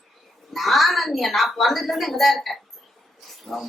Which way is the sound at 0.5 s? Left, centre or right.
Centre.